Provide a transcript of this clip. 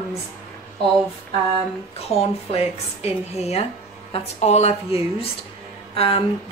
Of cornflakes in here. That's all I've used.